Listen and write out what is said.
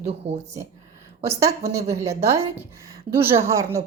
Духовці. Ось так вони виглядають. Дуже гарно.